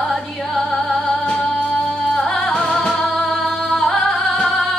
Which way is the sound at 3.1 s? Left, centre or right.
Centre.